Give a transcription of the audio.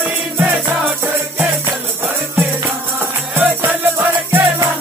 में जा करके जल भर के लाना है, जल भर के लाना।